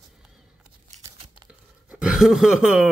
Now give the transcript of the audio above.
Boom!